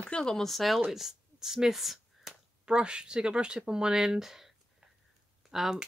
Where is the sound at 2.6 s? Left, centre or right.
Centre.